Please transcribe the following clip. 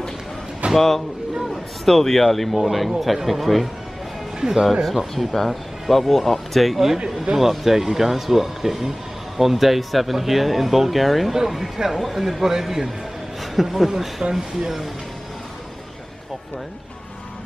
Well, still the early morning, technically, so it's not too bad. But we'll update you. We'll update you guys. We'll update you on day 7 here in Bulgaria. They've got Vittel and they've got Evian. They're one of those fancy Kaufland.